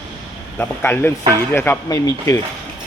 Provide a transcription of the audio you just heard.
รับประกันเรื่องสีด้วยครับ ไม่มีจืด